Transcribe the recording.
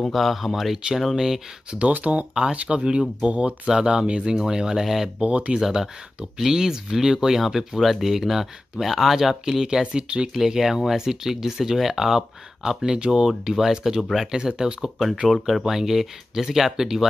का हमारे चैनल में। सो दोस्तों, आज का वीडियो बहुत ज़्यादा अमेजिंग होने वाला है, बहुत ही ज़्यादा। तो प्लीज़ वीडियो को यहाँ पे पूरा देखना। तो मैं आज आपके लिए एक ऐसी ट्रिक लेके आया हूँ, ऐसी ट्रिक जिससे जो है आप अपने जो डिवाइस का जो ब्राइटनेस रहता है उसको कंट्रोल कर पाएंगे। जैसे कि आपके डिवाइस